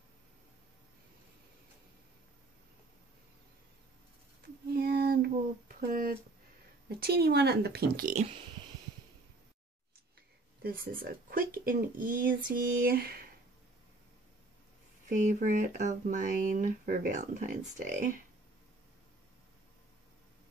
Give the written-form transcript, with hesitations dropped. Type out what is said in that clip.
And we'll put a teeny one on the pinky. This is a quick and easy favorite of mine for Valentine's Day.